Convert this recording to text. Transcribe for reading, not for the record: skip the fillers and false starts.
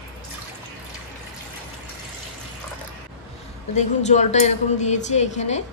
দেখুন জলটা এরকম দিয়েছি এখানে।